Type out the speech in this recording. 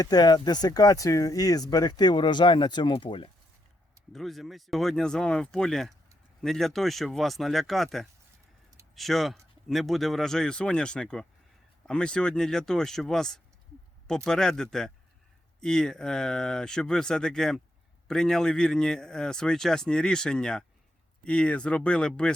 Десикацію і зберегти урожай на цьому полі. Друзі, ми сьогодні з вами в полі не для того, щоб вас налякати, що не буде врожаю соняшнику, а ми сьогодні для того, щоб вас попередити і щоб ви все-таки прийняли вірні своєчасні рішення і зробили.